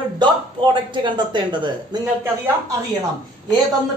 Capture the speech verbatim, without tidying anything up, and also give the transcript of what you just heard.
Dot product കണ്ടെത്തേണ്ടത്. നിങ്ങൾക്കറിയാം, അറിയണം. എ തന്നിട്ടുണ്ട്.